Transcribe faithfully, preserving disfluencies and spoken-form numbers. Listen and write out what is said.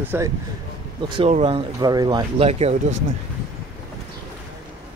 I say, it looks all round very like Lego, doesn't it?